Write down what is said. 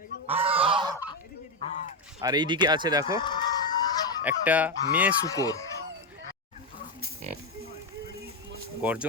আর এইদিকে আছে দেখো একটা মেয়ে শুকর। গর্জন।